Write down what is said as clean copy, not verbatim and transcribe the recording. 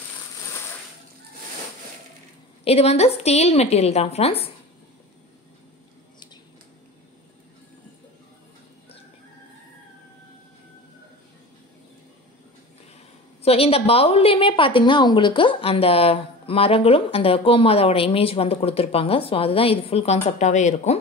இது வந்து steel material தான் ஃப்ரெண்ட்ஸ். ஸோ இந்த பவுல்லையுமே பார்த்தீங்கன்னா உங்களுக்கு அந்த மரங்களும் அந்த கோமாதாவோட இமேஜ் வந்து கொடுத்துருப்பாங்க. ஸோ அதுதான் இது ஃபுல் கான்செப்டாகவே இருக்கும்.